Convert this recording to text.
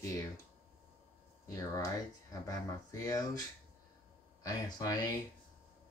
You. You're right about my videos. I am funny.